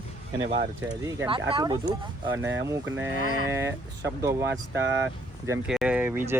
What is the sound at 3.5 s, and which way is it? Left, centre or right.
Speech, centre.